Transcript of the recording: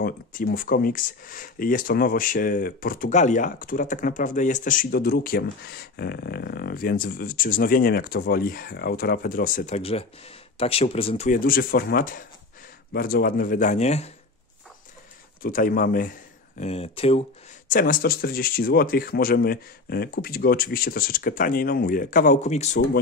Team of Comics. Jest to nowość Portugalia, która tak naprawdę jest też i dodrukiem, więc czy wznowieniem, jak to woli autora Pedrosy. Także tak się prezentuje duży format, bardzo ładne wydanie. Tutaj mamy tył. Cena 140 zł. Możemy kupić go oczywiście troszeczkę taniej. No mówię, kawał komiksu, bo